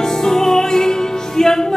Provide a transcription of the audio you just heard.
Canções de